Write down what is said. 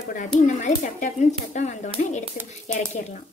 கூடாது. இந்த மாதிரி டப் டப்னு சத்தம் வந்தோடனே எடுத்து இறக்கிடலாம்.